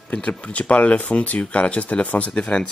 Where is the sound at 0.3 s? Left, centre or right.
Left.